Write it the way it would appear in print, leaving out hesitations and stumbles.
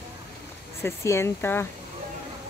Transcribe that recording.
Se sienta.